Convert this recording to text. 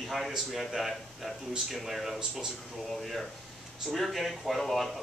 Behind this we had that Blueskin layer that was supposed to control all the air. So we were getting quite a lot of